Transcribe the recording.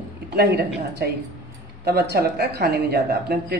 इतना ही रहना चाहिए, तब अच्छा लगता है खाने में ज़्यादा। अपने प्लेट।